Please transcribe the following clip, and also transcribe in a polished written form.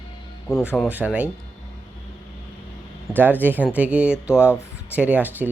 কোনো সমস্যা নাই। যার যেখান থেকে তোয়াফ ছেড়ে আসছিল।